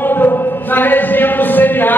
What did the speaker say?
Na região do semiárido.